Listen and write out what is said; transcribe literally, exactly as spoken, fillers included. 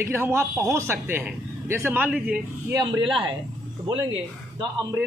लेकिन हम वहाँ पहुँच सकते हैं। जैसे मान लीजिए ये अम्ब्रेला है तो बोलेंगे the umbrella.